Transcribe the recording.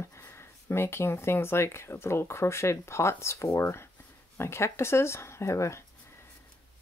Making things like little crocheted pots for my cactuses. I have a